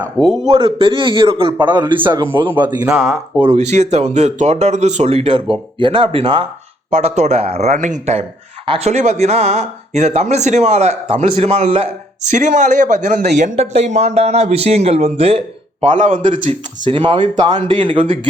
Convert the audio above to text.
ஒவ்வொரு பெரிய ஹீரோக்கள் படம் ரிலீஸ் ஆகும் போதும் பார்த்தீங்கன்னா ஒரு விஷயத்தை வந்து தொடர்ந்து சொல்லிக்கிட்டே இருப்போம். என்ன அப்படின்னா படத்தோட running time. Actually பார்த்தீங்கன்னா இந்த தமிழ் சினிமாவில் இல்லை, சினிமாலேயே பார்த்தீங்கன்னா இந்த என்டர்டைன்மெண்ட்டான விஷயங்கள் வந்து பல வந்துருச்சு. சினிமாவையும் தாண்டி இன்னைக்கு வந்து